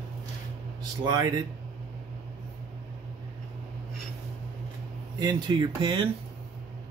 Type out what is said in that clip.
Slide it into your pin.